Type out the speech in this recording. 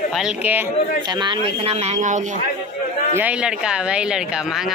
फल के सामान में इतना महंगा हो गया। यही लड़का वही लड़का महंगा।